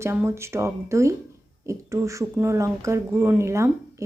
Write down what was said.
চামচ টক দই, একটু শুকনো লঙ্কার গুঁড়ো নিলাম।